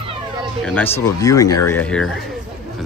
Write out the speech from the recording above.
Got a nice little viewing area here.